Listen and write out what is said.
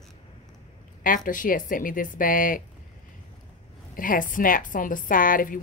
After she had sent me this bag, it has snaps on the side if you